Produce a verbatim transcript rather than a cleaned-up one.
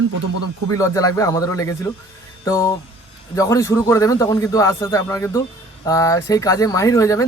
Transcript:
প্রথম প্রথম খুবই লজ্জা লাগবে, আমাদেরও লেগেছিল। তো যখনই শুরু করে দেবেন তখন কিন্তু আস্তে আস্তে আপনারা কিন্তু সেই কাজে মাহির হয়ে যাবেন।